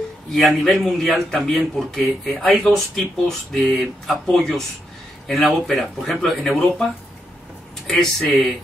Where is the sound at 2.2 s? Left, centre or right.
Centre.